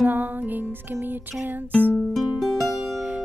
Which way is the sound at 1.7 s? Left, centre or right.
Left.